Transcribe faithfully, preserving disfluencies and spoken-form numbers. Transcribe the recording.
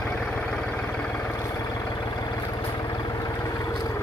(no speech)